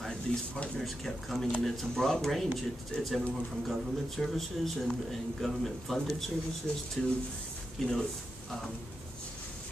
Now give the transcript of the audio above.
These partners kept coming, and it's a broad range. It's everywhere from government services and government-funded services to, you know,